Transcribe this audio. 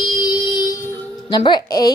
Number 8.